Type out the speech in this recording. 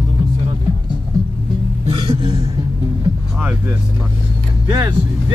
Dobro se radi. Aj, bijes, mak. Bježi.